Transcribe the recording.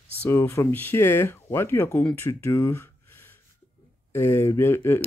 So from here, what you are going to do,